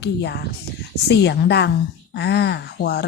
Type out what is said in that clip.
กริยา เสียงดัง หัว